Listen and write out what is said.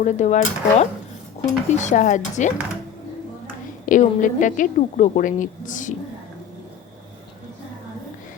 করে দেওয়ার পর খুন্তির সাহায্যে এই অমলেটটাকে টুকরো করে নিচ্ছি।